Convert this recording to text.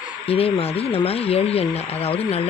இதே மாதிரி நம்ம எள் எண்ணெய், அதாவது நல்ல.